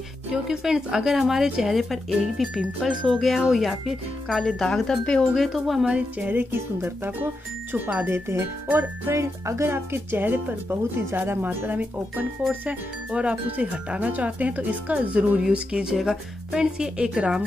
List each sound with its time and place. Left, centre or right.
0.3 s speech: centre
3.1 s speech: centre
4.4 s speech: centre
5.5 s speech: centre
6.1 s speech: right
6.5 s speech: right
7.7 s speech: right
8.1 s speech: right
8.6 s speech: right
9.1 s speech: right
9.7 s speech: right
11.7 s speech: right
12.6 s speech: right